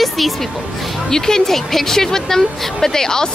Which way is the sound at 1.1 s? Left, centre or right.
Centre.